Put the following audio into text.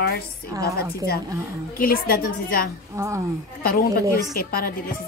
Hours ibabad siya. Kilis dadon siya. Oo. Tarong pagkilis kay para dili siya.